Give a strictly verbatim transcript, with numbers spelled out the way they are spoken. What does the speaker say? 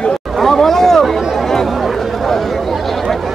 হ্যাঁ বলো।